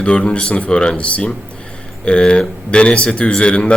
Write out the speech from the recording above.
4. sınıf öğrencisiyim. Deney seti üzerinden.